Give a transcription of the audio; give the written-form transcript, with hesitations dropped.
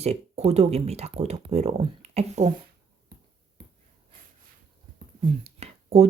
이제 고독입니다. 고독, 외로움. 아이고.